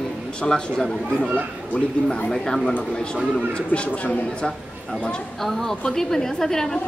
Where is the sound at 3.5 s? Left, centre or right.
Left.